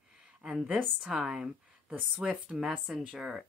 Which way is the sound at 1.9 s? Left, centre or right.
Right.